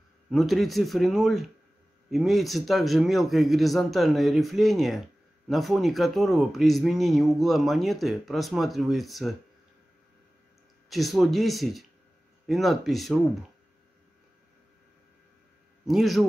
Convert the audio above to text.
Внутри цифры 0 имеется также мелкое горизонтальное рифление, на фоне которого при изменении угла монеты просматривается число 10 и надпись «Руб». Ниже